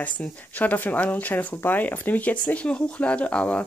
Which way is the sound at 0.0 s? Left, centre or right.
Left.